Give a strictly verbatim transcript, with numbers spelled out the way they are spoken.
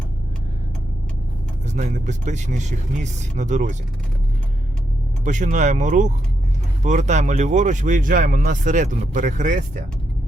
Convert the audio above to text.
З найнебезпечніших місць на дорозі. Починаємо рух, повертаємо ліворуч, виїжджаємо на середину перехрестя.